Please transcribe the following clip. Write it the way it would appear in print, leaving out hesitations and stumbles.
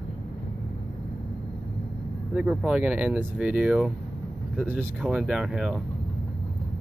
I think we're probably gonna end this video because it's just going downhill.